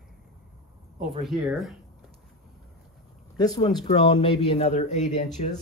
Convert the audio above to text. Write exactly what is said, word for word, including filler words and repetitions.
Over here. This one's grown maybe another eight inches.